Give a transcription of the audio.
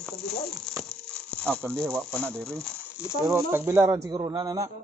Ah, kandi wa pa na diri. Pero Tagbilaran siguro na.